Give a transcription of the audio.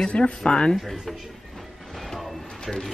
These are fun. Train station.